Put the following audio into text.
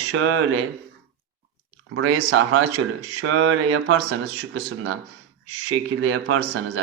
Şöyle burayı Sahra Çölü şöyle yaparsanız, şu kısımdan şu şekilde yaparsanız.